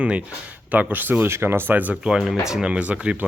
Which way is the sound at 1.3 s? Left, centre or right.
Right.